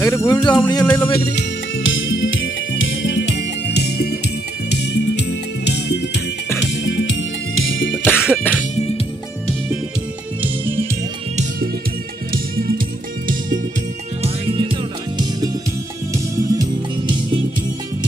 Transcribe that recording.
एकरी घूम जो हमनी ले लेबे एकरी।